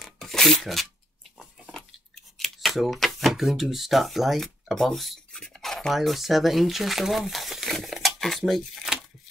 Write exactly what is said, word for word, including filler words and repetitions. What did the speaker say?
quicker. So I'm going to start like about five or seven inches around. Just make.